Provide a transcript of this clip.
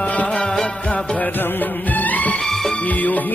का भरम यूं ही।